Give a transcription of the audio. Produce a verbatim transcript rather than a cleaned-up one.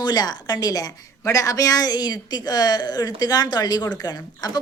കണ്ടില്ലേ ഇവിടെ? അപ്പം ഞാൻ ഇരുത്തി എടുത്തുകാണ് തള്ളി കൊടുക്കുകയാണ്. അപ്പോൾ.